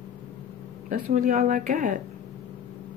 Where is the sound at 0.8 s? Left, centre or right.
Right.